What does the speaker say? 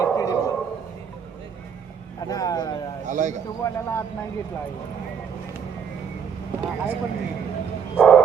आणि आलाय का? युट्यूबवाल्याला आत नाही घेतला आहे. आहे पण.